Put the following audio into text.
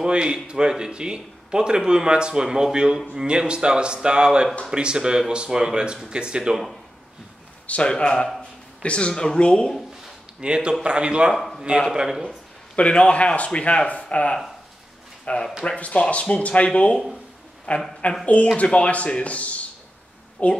Tvoje deti potrebujú mať svoj mobil neustále stále pri sebe vo svojom vrecku, keď ste doma. So this isn't a rule, Nie je to pravidlo. But in our house we have a breakfast bar, a small table, and all devices, all,